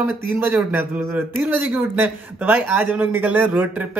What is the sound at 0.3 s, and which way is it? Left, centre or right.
Speech, centre.